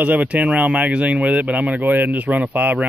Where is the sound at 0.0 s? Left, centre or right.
Centre.